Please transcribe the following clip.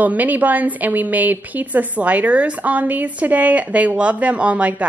Little mini buns, and we made pizza sliders on these today. They love them on like the